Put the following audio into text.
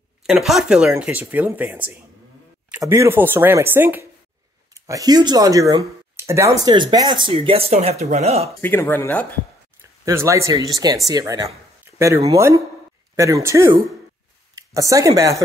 and a pot filler in case you're feeling fancy. A beautiful ceramic sink, a huge laundry room, a downstairs bath so your guests don't have to run up. Speaking of running up, there's lights here, you just can't see it right now. Bedroom one, bedroom two, a second bathroom.